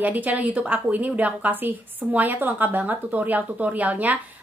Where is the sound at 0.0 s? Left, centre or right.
Right.